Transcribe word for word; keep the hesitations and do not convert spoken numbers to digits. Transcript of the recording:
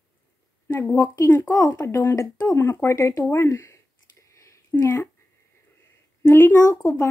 Nag-walking ko padong dadto mga quarter to one. Nya nalingaw ko ba.